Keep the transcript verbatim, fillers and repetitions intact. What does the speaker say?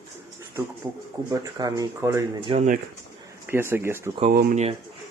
Stuk puk kubeczkami, kolejny dzionek. Piesek jest tu koło mnie.